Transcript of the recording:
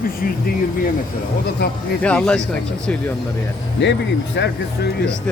%20'ye mesela. O da tatmin etmiyor. Ya Allah aşkına kim söylüyor onları ya? Ne bileyim işte herkes söylüyor. İşte.